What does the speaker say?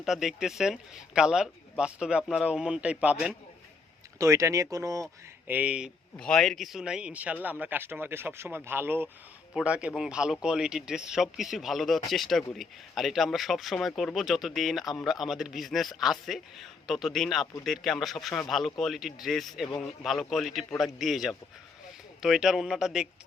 দেখতেছেন কালার, বাস্তবে আপনারা অমনটাই পাবেন। তো এটা নিয়ে কোনো এই ভয়ের কিছু নাই ইনশাল্লাহ। আমরা কাস্টমারকে সবসময় ভালো প্রোডাক্ট এবং ভালো কোয়ালিটির ড্রেস সব কিছুই ভালো দেওয়ার চেষ্টা করি। আর এটা আমরা সব সময় করব, যতদিন আমরা আমাদের বিজনেস আছে ততদিন আপুদেরকে আমরা সবসময় ভালো কোয়ালিটির ড্রেস এবং ভালো কোয়ালিটির প্রোডাক্ট দিয়ে যাব। তো এটার ওড়নাটা।